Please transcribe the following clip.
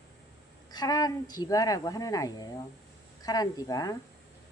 카란디바라고 하는 아이예요. 카란디바.